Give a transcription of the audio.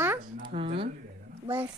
हाँ। बस।